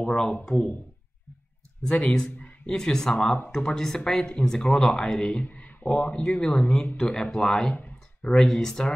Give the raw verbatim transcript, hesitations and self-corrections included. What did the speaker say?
Overall pool. That is, if you sum up to participate in the Crodo I D O, you will need to apply, register.